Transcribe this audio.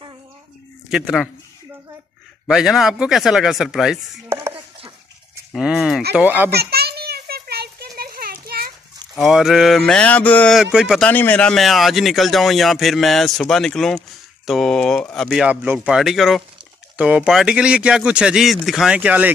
कितना? बहुत। भाईजान, आपको कैसा लगा सरप्राइज? बहुत अच्छा। तो अब पता ही नहीं है सरप्राइज के अंदर है क्या। और मैं अब कोई पता नहीं मेरा, मैं आज ही निकल जाऊं या फिर मैं सुबह निकलूं। तो अभी आप लोग पार्टी करो। तो पार्टी के लिए क्या कुछ है जी, दिखाएं क्या ले।